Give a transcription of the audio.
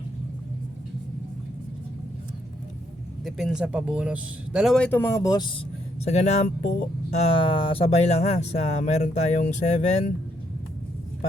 Depensa pa bonus. Dalawa ito mga boss. Sa ganahan po, sabay lang ha. Sa mayroon tayong 7.